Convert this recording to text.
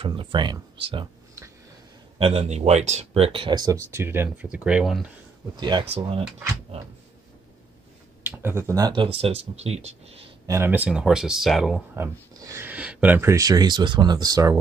From the frame. So, and then the white brick I substituted in for the gray one with the axle on it. Other than that, though, the set is complete. And I'm missing the horse's saddle, but I'm pretty sure he's with one of the Star